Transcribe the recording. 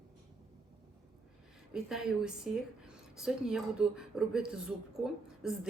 Вітаю усіх! Сьогодні я буду робити зубку з